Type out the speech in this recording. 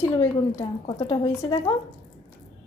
ছিল বেগুনটা কতটা হয়েছে দেখো।